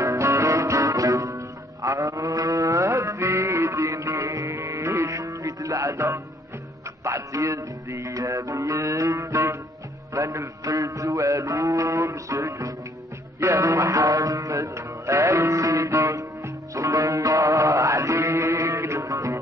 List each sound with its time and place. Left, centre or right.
0.0 s music: right